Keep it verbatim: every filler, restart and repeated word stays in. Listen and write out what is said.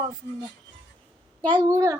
Altında. Gel buraya.